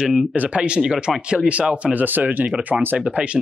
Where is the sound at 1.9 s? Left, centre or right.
Right.